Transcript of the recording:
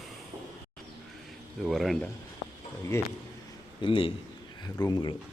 ಇದು ವರಾಂಡ. ಹಾಗೆ ಇಲ್ಲಿ ರೂಮ್ಗಳು.